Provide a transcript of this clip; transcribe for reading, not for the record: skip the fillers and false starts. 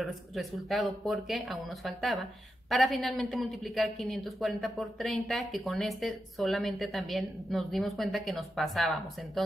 resultado porque aún nos faltaba, para finalmente multiplicar 540 por 30, que con este solamente también nos dimos cuenta que nos pasábamos. Entonces,